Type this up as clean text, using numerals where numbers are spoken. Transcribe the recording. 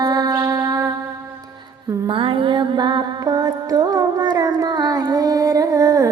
माय बाप तोवर माहेर.